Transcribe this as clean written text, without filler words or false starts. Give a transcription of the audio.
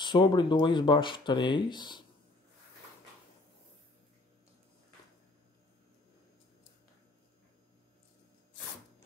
Sobre 2 baixo 3.